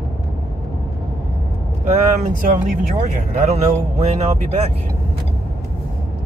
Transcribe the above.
And so I'm leaving Georgia, and I don't know when I'll be back.